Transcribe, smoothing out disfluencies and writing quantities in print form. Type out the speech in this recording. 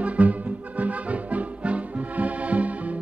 (no speech)